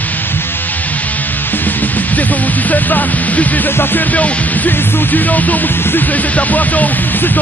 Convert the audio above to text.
Gdzie są ludzi serca, gdy zwierzęta cierpią? Gdzie jest ludzi rozum, gdy zwierzęta płaczą? Czy to